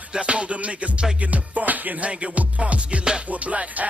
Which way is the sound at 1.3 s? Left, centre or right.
Right.